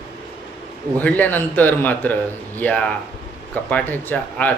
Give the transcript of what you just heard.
उघडल्यानंतर मात्र या कपाटाच्या आत.